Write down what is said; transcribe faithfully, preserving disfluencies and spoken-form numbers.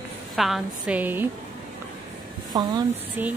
Fancy. Fancy.